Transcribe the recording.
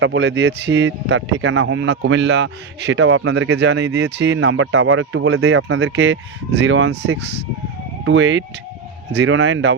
বলে দিয়েছি, তার ঠিকানা হোমনা কুমিল্লা, সেটাও আপনাদেরকে জানিয়ে দিয়েছি। নাম্বারটা আবার একটু বলে দিই আপনাদেরকে, 0162809।